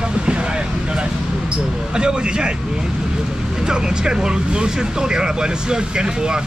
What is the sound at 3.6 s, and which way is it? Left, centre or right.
Speech, centre.